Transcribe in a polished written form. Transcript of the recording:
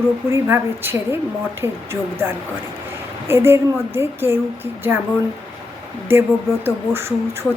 পুরোপুরিভাবে ছেড়ে মঠে যোগদান করে। এদের মধ্যে কেউ যেমন দেবব্রত বসু,